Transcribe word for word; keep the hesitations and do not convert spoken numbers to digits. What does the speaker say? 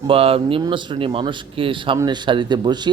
বা নিম্ন শ্রেণীর মানুষকে সামনের সারিতে বসিয়ে।